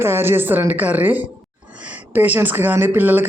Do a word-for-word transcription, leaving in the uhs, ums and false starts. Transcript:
తయారు చేస్తారండి కర్రీ. పేషెంట్స్కి కానీ పిల్లలకి.